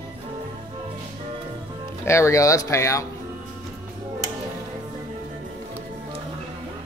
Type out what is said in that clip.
There we go. That's payout.